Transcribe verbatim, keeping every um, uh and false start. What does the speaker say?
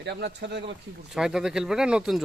এটা আপনার ছয় টাকা খিল। ছয় দাঁতে খেলবে না, নতুন।